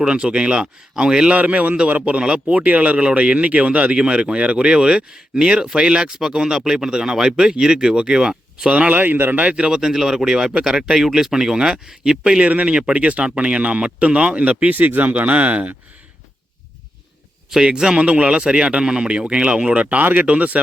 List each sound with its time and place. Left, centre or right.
0.0 s speech: right
1.4 s speech: right
6.1 s speech: centre
8.7 s speech: right
9.3 s speech: right
9.6 s speech: centre
12.5 s speech: right
17.6 s speech: centre
19.8 s speech: right